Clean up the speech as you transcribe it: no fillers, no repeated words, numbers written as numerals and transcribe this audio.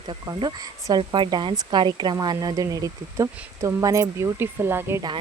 ತಗೊಂಡು ಸ್ವಲ್ಪ ಡ್ಯಾನ್ಸ್ ಕಾರ್ಯಕ್ರಮ ಅನ್ನೋದು ನಡೀತಿತ್ತು. ತುಂಬಾ ಬ್ಯೂಟಿಫುಲ್ಲಾಗಿ ಡ್ಯಾನ್ಸ್.